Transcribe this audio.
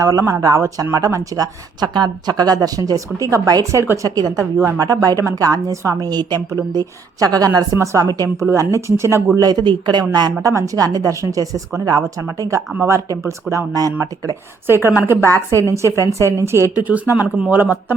అవర్లో మనం రావచ్చు అనమాట. మంచిగా చక్కగా దర్శనం చేసుకుంటే. ఇంకా బయట సైడ్కి వచ్చాక ఇదంతా వ్యూ అనమాట. బయట మనకి ఆంజనేయ స్వామి టెంపుల్ ఉంది, చక్కగా నరసింహస్వామి టెంపుల్, అన్ని చిన్న చిన్న గుళ్ళు అయితే ఇక్కడే ఉన్నాయన్నమాట. మంచిగా అన్ని దర్శనం చేసేసుకొని రావచ్చు అనమాట. ఇంకా అమ్మవారి టెంపుల్స్ కూడా ఉన్నాయన్నమాట ఇక్కడే. సో ఇక్కడ మనకి బ్యాక్ సైడ్ నుంచి ఫ్రంట్ సైడ్ నుంచి ఎటు చూసినా మనకి మూల మొత్తం.